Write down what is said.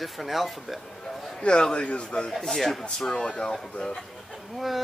Different alphabet. Yeah, they use the stupid Cyrillic alphabet. Well,